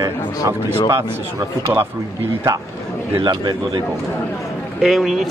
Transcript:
Altri spazi, soprattutto la fruibilità dell'albergo dei poveri. È un'iniziativa.